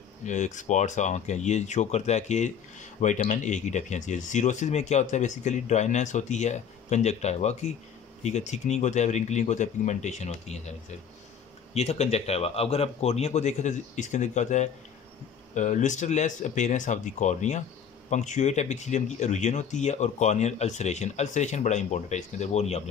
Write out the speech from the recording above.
एक स्पॉट्स आँखें, ये शो करता है कि विटामिन ए की डेफिशिएंसी है। जीरोसिस में क्या होता है, बेसिकली ड्राइनेस होती है कंजक्टाइवा की, ठीक है, थिकनिंग होता है, रिंकलिंग होता है, पिगमेंटेशन होती है सारी सारी। ये था कंजक्टाइवा। अगर आप कॉर्निया को देखें तो इसके अंदर क्या होता है, lustreless appearance of the cornea, punctuate epithelium की एरोजन होती है और corneal ulceration. Ulceration बड़ा इंपॉर्टेंट है इसके अंदर, वो नहीं आपने।